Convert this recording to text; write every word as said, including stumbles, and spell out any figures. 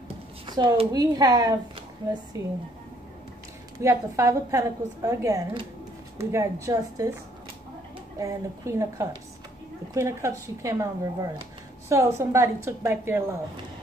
So we have, let's see, we got the Five of Pentacles again. We got Justice and the Queen of Cups. The Queen of Cups, she came out in reverse. So somebody took back their love.